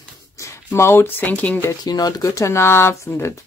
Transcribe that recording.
mode, thinking that you're not good enough and that